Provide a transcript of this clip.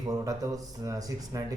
ওটাতেও 690।